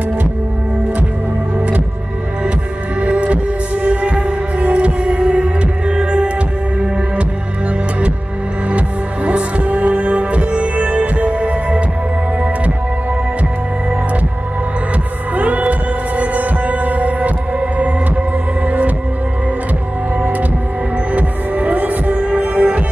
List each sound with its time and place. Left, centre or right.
3.0 s heart sounds: right
8.6 s music: right
15.3 s heart sounds: right
18.7 s music: right
21.1 s music: right